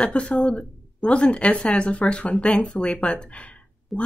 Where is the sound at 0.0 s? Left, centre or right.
Centre.